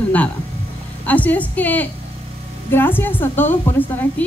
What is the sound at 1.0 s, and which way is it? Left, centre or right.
A woman's voice, centre.